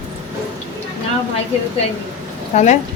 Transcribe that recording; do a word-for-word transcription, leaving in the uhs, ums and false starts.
না, ভাই খেতে চাইনি। তাহলে?